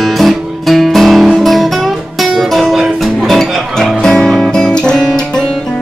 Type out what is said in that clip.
Ruined my life.